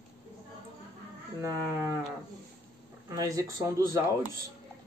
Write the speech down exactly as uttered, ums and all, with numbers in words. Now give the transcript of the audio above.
na, na execução dos áudios.